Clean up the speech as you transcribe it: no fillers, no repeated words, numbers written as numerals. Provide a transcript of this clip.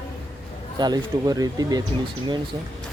40 ટુકર રેતી, 2 થેલી સિમેન્ટ છે.